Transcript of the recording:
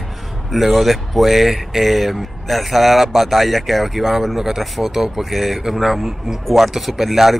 Luego después la sala de las batallas, que aquí van a ver una que otra foto porque es un cuarto súper largo.